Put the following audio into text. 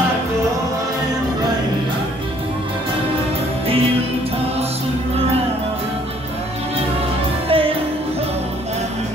Boy in the rain. You toss around and call my